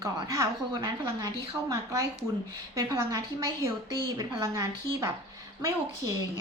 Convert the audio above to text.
ก่อน ถ้าหากว่าคนคนนั้นพลังงานที่เข้ามาใกล้คุณ เป็นพลังงานที่ไม่ healthy เป็นพลังงานที่แบบไม่โอเคอย่างเงี้ย